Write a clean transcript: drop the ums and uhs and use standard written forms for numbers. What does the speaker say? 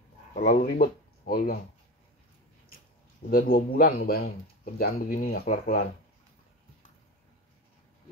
Terlalu ribet kalau bilang. Udah 2 bulan lu bayangin kerjaan begini nggak kelar-kelar.